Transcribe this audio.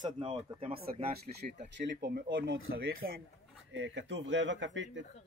סדנאות, אתם הסדנה השלישית, הצ'ילי פה מאוד מאוד חריף. כן. כתוב רבע כפית.